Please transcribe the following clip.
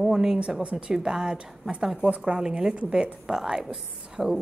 Morning, so it wasn't too bad. My stomach was growling a little bit, but I was so